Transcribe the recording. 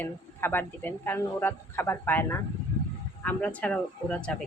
খাবার দিবেন, কারণ ওরা তো খাবার পায় না, আমরা ছাড়া ওরা যাবে।